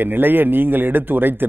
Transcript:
நிலையை நீங்கள் எடுத்து உரைத்து.